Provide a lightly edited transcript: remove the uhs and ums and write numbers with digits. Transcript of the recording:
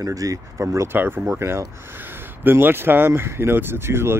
energy if I'm real tired from working out. Then lunchtime, you know, it's usually